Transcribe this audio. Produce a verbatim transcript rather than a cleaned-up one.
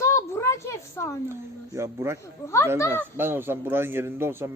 Burak efsane olur. Ya Burak Hatta- gelmez. Ben olsam Burak'ın yerinde olsam.